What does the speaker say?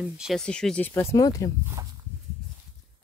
Сейчас еще здесь посмотрим.